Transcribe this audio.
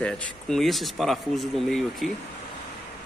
Com esses parafusos no meio aqui.